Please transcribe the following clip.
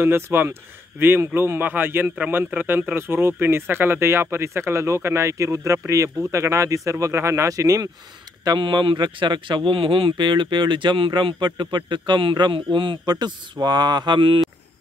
ನಸ್ವಾಂ ವೀಂ ಗ್ಲೂಂ ಮಹಾಯಂತ್ರ ಮಂತ್ರ ತಂತ್ರ ಸ್ವರೂಪಿಣಿ ಸಕಲ ದಯಾಪರಿ ಸಕಲ ಲೋಕನಾಯಕಿ ರುದ್ರಪ್ರಿಯ ಭೂತಗಣಾದಿ ಸರ್ವಗ್ರಹ ನಾಶಿನಿ ತಮ್ಮಂ ರಕ್ಷ ರಕ್ಷ ಉಂ ಹುಂ ಪೇಳು ಪೇಳು ಜಂ ರಂ ಪಟ್ಟು ಪಟ್ಟು ಕಂ ರಂ ಉಂ ಪಟು ಸ್ವಾಹಂ.